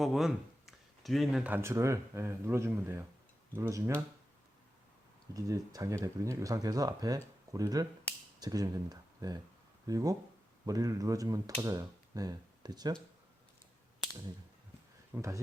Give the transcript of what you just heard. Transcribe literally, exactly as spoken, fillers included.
방법은 뒤에 있는 단추를 예, 눌러주면 돼요. 눌러주면 이게 이제 장기가 됐거든요. 이 상태에서 앞에 고리를 제껴주면 됩니다. 네. 그리고 머리를 눌러주면 터져요. 네, 됐죠? 네. 그럼 다시.